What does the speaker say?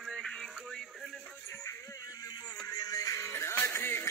नहीं कोई धन तुझसे अनमोल नहीं। राधे।